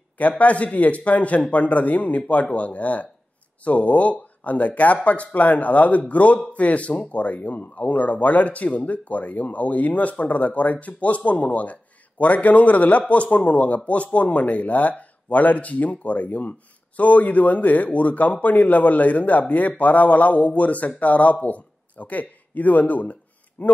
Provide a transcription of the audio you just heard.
Capacity expansion பண்ணுறதையும் நிப்பாட்டுவாங்க. So அந்த capex plan, அதாவது growth ஃபேஸும் குறையும், அவங்களோட வளர்ச்சி வந்து குறையும். அவங்க இன்வெஸ்ட் பண்ணுறதை குறைச்சி போஸ்ட்போன் பண்ணுவாங்க. குறைக்கணுங்கிறதுல போஸ்ட்போன் பண்ணுவாங்க. போஸ்ட்போன் பண்ணையில் வளர்ச்சியும் குறையும். ஸோ இது வந்து ஒரு கம்பெனி லெவலில் இருந்து அப்படியே பரவலாக ஒவ்வொரு செக்டாராக போகும். ஓகே, இது வந்து ஒன்று.